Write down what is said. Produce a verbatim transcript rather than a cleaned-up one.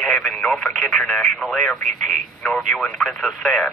Haven Norfolk International A R P T, Norview and Princess Anne.